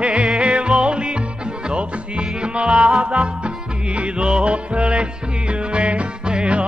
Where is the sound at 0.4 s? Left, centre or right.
Right.